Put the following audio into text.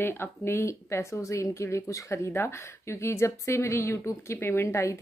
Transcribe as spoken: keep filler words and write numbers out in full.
अपने ही पैसों से इनके लिए कुछ ख़रीदा, क्योंकि जब से मेरी यूट्यूब की पेमेंट आई थी।